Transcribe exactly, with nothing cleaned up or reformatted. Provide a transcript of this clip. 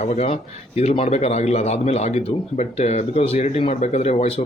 ಅವಾಗ ಇದ್ರಲ್ಲಿ ಮಾಡ್ಬೇಕಾದ್ರೆ ಆಗಿಲ್ಲ, ಅದಾದಮೇಲೆ ಆಗಿದ್ದು. But because editing ಮಾಡಬೇಕಾದ್ರೆ ವಾಯ್ಸ್.